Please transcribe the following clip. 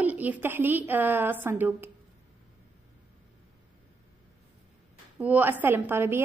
يفتح لي الصندوق واستلم طلبية.